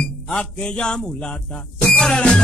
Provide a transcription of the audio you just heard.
Aquella mulata.